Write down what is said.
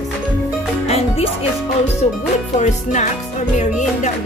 And this is also good for snacks or merienda.